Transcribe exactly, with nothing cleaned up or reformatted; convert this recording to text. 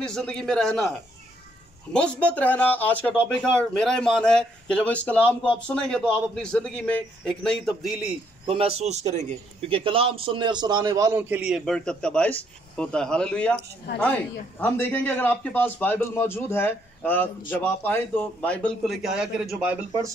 जिंदगी में रहना है, मुस्बत रहना आज का टॉपिक है। और मेरा ईमान है कि जब इस कलाम को आप सुनेंगे तो आप अपनी ज़िंदगी में एक नई तब्दीली को महसूस करेंगे, क्योंकि कलाम सुनने और सुनाने वालों के लिए बरकत का बाइस होता है। हालेलुया। आए हम देखेंगे, अगर आपके पास बाइबल मौजूद है, जब आप आए तो बाइबल को लेके आया करें, जो बाइबल पढ़।